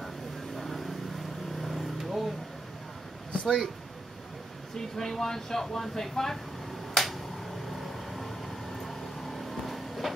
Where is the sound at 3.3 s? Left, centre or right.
Left.